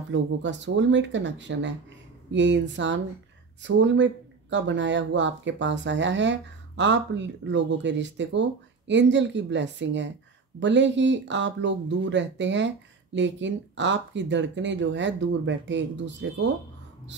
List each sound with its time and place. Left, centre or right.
0.1 s speech: right